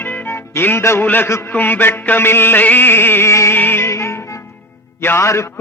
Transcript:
இந்த உலகுக்கும் வெட்கமில்லை, யாருக்கும்.